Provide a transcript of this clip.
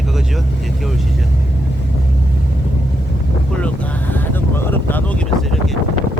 그거죠? 이제 겨울 시즌 쿨러 가득 막 얼음 다 녹이면서 이렇게.